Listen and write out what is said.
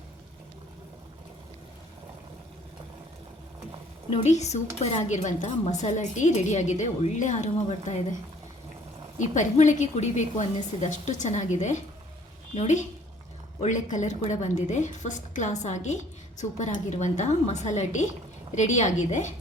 ನೋಡಿ, ಸೂಪರ್ ಆಗಿರುವಂಥ ಮಸಾಲ ಟೀ ರೆಡಿಯಾಗಿದೆ. ಒಳ್ಳೆ ಆರೋಮ ಬರ್ತಾ ಇದೆ. ಈ ಪರಿಮಳಕ್ಕೆ ಕುಡಿಬೇಕು ಅನ್ನಿಸ್ತಿದೆ, ಅಷ್ಟು ಚೆನ್ನಾಗಿದೆ. ನೋಡಿ, ಒಳ್ಳೆ ಕಲರ್ ಕೂಡ ಬಂದಿದೆ. ಫಸ್ಟ್ ಕ್ಲಾಸ್ ಆಗಿ ಸೂಪರ್ ಆಗಿರುವಂತಹ ಮಸಾಲ ಟೀ ರೆಡಿಯಾಗಿದೆ.